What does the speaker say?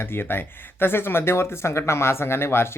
येत आहे. तसेच मध्यवर्ती संघटना महासंघाने वार्षिक.